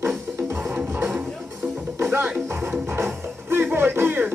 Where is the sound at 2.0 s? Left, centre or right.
Right.